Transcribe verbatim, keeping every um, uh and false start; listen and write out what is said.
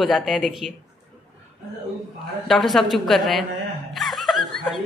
हो जाते हैं। देखिए डॉक्टर साहब चुप कर रहे हैं।